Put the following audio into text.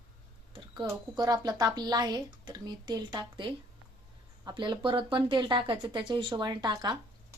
तर कुकर आपला तापलेला आहे, तर मी तेल टाकते. आपल्याला परत पण तेल टाकायचं, त्याच्या हिशोबाने टाका.